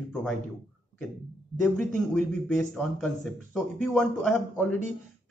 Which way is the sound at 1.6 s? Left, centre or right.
Centre.